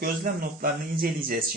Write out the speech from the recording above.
Gözlem notlarını inceleyeceğiz.